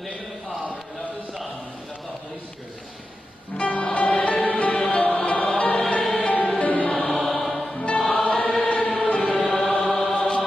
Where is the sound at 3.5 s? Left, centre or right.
Left.